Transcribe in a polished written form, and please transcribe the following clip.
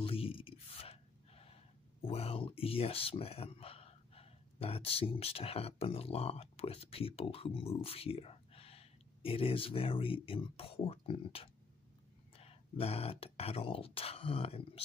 Leave. Well, yes, ma'am. That seems to happen a lot with people who move here. It is very important that at all times.